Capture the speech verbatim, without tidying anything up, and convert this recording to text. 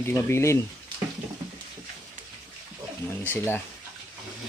Di mabilin. Ano sila.